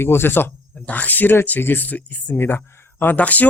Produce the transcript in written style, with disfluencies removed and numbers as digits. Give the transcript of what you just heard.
이곳에서 낚시를 즐길 수 있습니다. 낚시.